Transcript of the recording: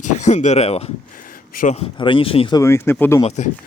Дерева. Що раніше ніхто би міг не подумати.